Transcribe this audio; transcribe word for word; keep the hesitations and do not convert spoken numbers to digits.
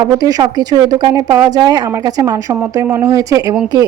যাবতীয় সবকিছু এই দোকানে পাওয়া যায়। আমার কাছে মানসম্মতই মনে হয়েছে এবং কি।